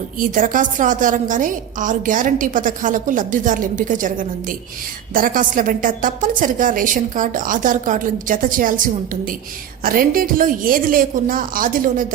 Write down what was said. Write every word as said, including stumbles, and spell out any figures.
ఈ దరఖాస్తుల ఆధారంగానే ఆరు గ్యారంటీ పథకాలకు లబ్ధిదారుల ఎంపిక జరగనుంది. దరఖాస్తుల వెంట తప్పనిసరిగా రేషన్ కార్డు, ఆధార్ కార్డులను జత చేయాల్సి ఉంటుంది. రెండింటిలో ఏది లేకున్నా ఆదిలోనే.